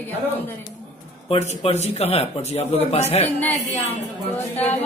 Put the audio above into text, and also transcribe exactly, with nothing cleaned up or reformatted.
पर्ची पर्ची कहाँ है? पर्ची आप लोग के पास है? नहीं दिया हम लोग को।